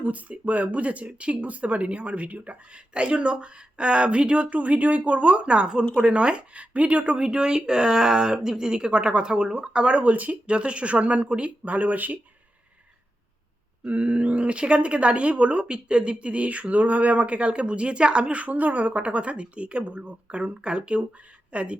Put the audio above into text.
বুঝেছে, ঠিক বুঝতে পারিনি আমার ভিডিওটা। তাই জন্য ভিডিও টু ভিডিওই করব, না ফোন করে নয়, ভিডিও টু ভিডিওই দীপ্তিদিকে কটা কথা বলবো। আবারও বলছি, যথেষ্ট সম্মান করি, ভালোবাসি। সেখান থেকে দাঁড়িয়েই বলবো, দীপ্তিদি সুন্দরভাবে আমাকে কালকে বুঝিয়েছে, আমিও সুন্দরভাবে কটা কথা দীপ্তিদিকে বলবো, কারণ কালকেও।